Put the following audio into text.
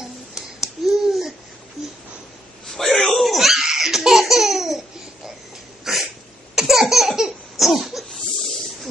哎呦！